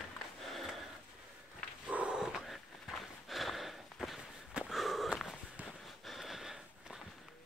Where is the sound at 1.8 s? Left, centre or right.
Right.